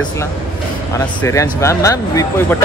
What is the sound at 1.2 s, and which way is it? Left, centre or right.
Speech, centre.